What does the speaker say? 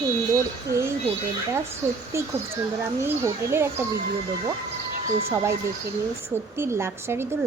সুন্দর এই হোটেলটা, সত্যি খুব সুন্দর। আমি এই হোটেলের একটা ভিডিও দেবো, তো সবাই দেখে নিও। সত্যি লাক্সারি তো।